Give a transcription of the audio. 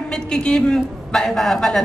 Mitgegeben, weil er